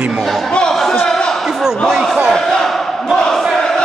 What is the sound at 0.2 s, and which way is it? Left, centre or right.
Chatter, centre.